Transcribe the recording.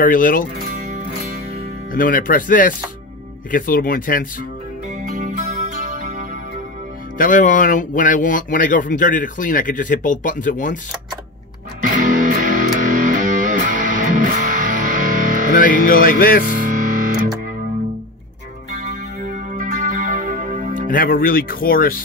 Very little. And then when I press this, it gets a little more intense. That way when I go from dirty to clean, I can just hit both buttons at once. And then I can go like this and have a really chorus.